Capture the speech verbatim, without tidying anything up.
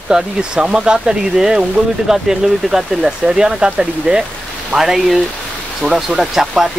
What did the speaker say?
அடிக்கு செம காற்று அடிக்குது. உங்கள் வீட்டு காற்று எங்கள் வீட்டு காற்று இல்லை, சரியான காற்று அடிக்குது. மழையில் சுட சுட சப்பாத்தி.